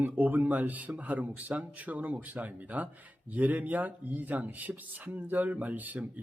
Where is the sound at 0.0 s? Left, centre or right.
Right.